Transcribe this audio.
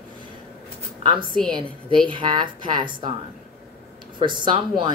I'm seeing they have passed on. For someone.